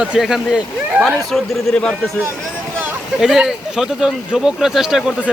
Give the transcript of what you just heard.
এখান দিয়ে পানির স্রোত ধীরে ধীরে বাড়তেছে। এই যে সচেতন যুবকরা চেষ্টা করতেছে।